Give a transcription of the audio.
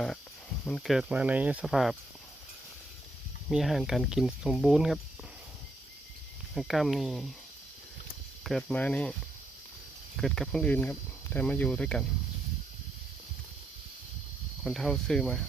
มันเกิดมาในสภาพ มีอาหารการกินสมบูรณ์ครับ อังก้ำนี่ เกิดมานี่ เกิดกับคนอื่นครับ แต่มาอยู่ด้วยกัน คนเฒ่าซื้อมา